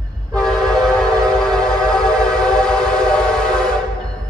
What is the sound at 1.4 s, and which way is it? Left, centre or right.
Music, centre.